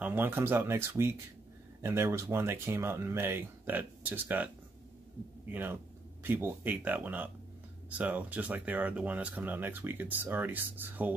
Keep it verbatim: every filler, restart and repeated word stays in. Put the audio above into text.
Um, one comes out next week, and there was one that came out in May that just got, you know, people ate that one up. So just like they are the one that's coming out next week, it's already sold.